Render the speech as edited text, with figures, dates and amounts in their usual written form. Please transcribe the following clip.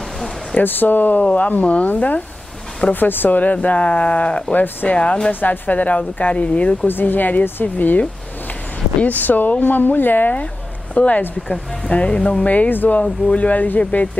Eu sou Amanda, professora da UFCA, Universidade Federal do Cariri, do curso de Engenharia Civil, e sou uma mulher lésbica, né? E no mês do orgulho LGBT,